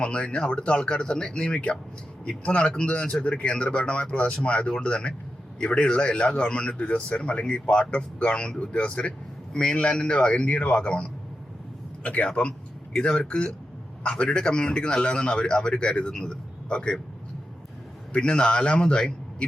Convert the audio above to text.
വന്നു കഴിഞ്ഞാൽ അവിടുത്തെ ആൾക്കാരെ തന്നെ നിയമിക്കാം. ഇപ്പൊ നടക്കുന്നത് വെച്ചാൽ ഇതൊരു കേന്ദ്രഭരണമായ പ്രദേശമായതുകൊണ്ട് തന്നെ ഇവിടെയുള്ള എല്ലാ ഗവൺമെന്റ് ഉദ്യോഗസ്ഥരും അല്ലെങ്കിൽ part of government ഉദ്യോഗസ്ഥർ മെയിൻലാൻഡിന്റെ ഭാഗം, ഇന്ത്യയുടെ ഭാഗമാണ്. ഓക്കെ, അപ്പം ഇതവർക്ക് അവരുടെ കമ്മ്യൂണിറ്റിക്ക് നല്ലതെന്നാണ് അവർ കരുതുന്നത്. ഓക്കെ, പിന്നെ നാലാമതായി ഈ